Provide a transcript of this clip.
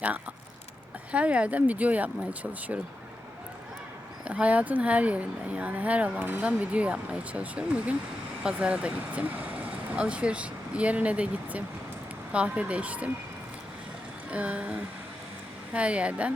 Yani her yerden video yapmaya çalışıyorum. Hayatın her yerinden, yani her alanından video yapmaya çalışıyorum. Bugün pazara da gittim. Alışveriş yerine de gittim. Kahve de içtim. Her yerden.